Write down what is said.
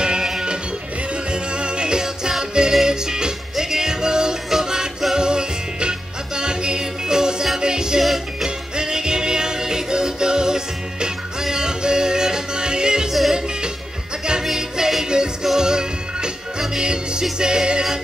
In a little hilltop village, they gambled for my clothes. I bargained for salvation, and they gave me a lethal dose. I offered up my innocence, I got repaid with scorn. Come in, she said.